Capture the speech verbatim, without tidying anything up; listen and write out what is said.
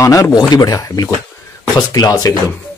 और बहुत ही बढ़िया है, बिल्कुल फर्स्ट क्लास एकदम।